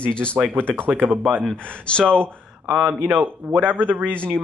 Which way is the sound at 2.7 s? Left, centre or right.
Right.